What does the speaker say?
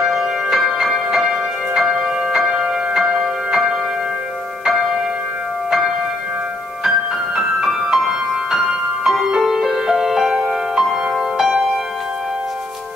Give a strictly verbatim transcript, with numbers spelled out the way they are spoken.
(no speech)